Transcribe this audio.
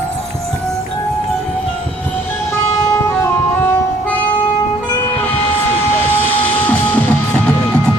(no speech)